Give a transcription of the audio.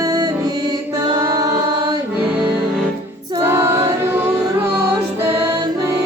Вітає, царю рождений.